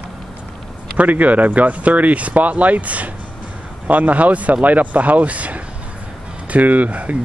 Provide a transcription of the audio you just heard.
Pretty good. I've got 30 spotlights on the house that light up the house to